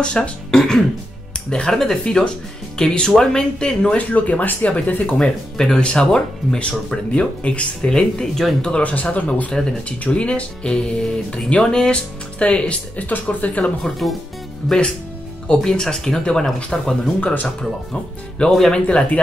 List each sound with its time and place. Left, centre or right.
0.0 s speech: centre
5.1 s speech: centre
9.5 s speech: centre; by 13.7 s left
13.8 s speech: centre
15.4 s speech: centre
18.4 s speech: centre